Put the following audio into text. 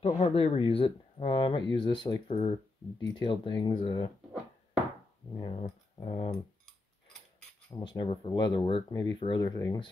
Don't hardly ever use it. I might use this like for detailed things, you know, almost never for leather work, maybe for other things.